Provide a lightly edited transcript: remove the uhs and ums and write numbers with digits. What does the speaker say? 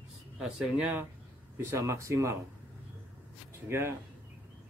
Hasilnya bisa maksimal, sehingga.